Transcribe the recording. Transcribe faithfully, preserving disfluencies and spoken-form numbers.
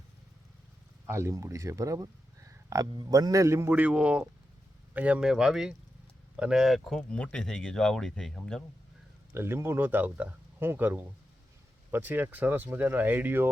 આ લીંબુડી છે, બરાબર. આ બંને લીંબુડીઓ અહીંયા મેં વાવી અને ખૂબ મોટી થઈ ગઈ, જો આવડી થઈ, સમજાણું? એટલે લીંબુ નહોતા આવતા, શું કરવું? પછી એક સરસ મજાનો આઈડિયો.